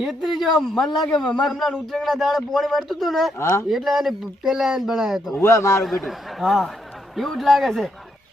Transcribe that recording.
છેતરી જો મન લાગે મારે હમણાં ઉતરેંગના દાડે પોણી વાળતું હતું ને, હા? એટલે એને પેલા એને બનાવ્યો હતો. ઉવે મારું બેટું. હા, એવું જ લાગે છે.